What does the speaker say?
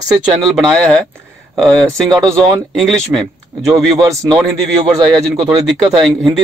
से चैनल बनाया है सिंह auto zone English में। जो viewers non Hindi viewers आए हैं जिनको थोड़ी दिक्कत है हिंदी।